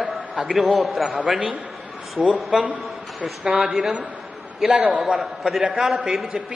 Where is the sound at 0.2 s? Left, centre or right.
Right.